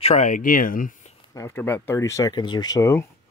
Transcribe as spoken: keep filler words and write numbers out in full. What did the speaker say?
Try again after about thirty seconds or so.